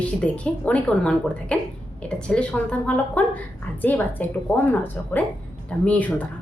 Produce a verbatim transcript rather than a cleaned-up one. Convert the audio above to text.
বেশি দেখে অনেকে অনুমান করে থাকেন এটা ছেলে সন্তান হওয়ার লক্ষণ, আর যে বাচ্চা একটু কম নড়াচড়া করে এটা মেয়ে সন্তান।